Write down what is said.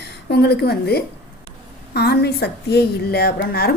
உங்களுக்கு வந்து ஆண்மை சக்தியே இல்லை, அப்புறம் நரம்பு.